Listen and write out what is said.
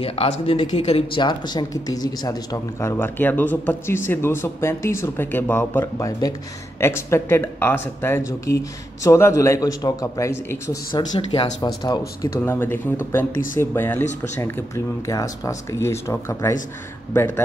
आज के दिन देखिए करीब 4% की तेजी के साथ स्टॉक ने कारोबार किया। 225 से 235 रुपए के भाव पर बायबैक एक्सपेक्टेड आ सकता है, जो कि 14 जुलाई को स्टॉक का प्राइस 167 के आसपास था, उसकी तुलना में देखेंगे तो 35 से 42% के प्रीमियम के आसपास ये स्टॉक का प्राइस बैठता है।